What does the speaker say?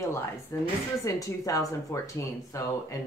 Realized, and this was in 2014, so, and